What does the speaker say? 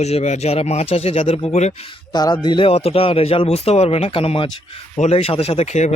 যাবে। আর যারা মাছ আছে যাদের পুকুরে, তারা দিলে অতটা রেজাল্ট বুঝতে পারবে না, কেন মাছ হলেই সাথে সাথে খেয়ে।